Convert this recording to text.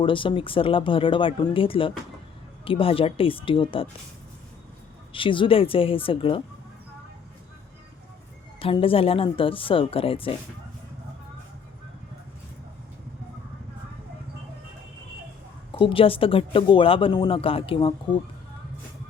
थोडंसं मिक्सरला भरड वाटून घेतलं की भाज्या टेस्टी होतात. शिजू द्यायचं आहे हे सगळं. थंड झाल्यानंतर सर्व करायचं आहे. खूप जास्त घट्ट गोळा बनवू नका किंवा खूप.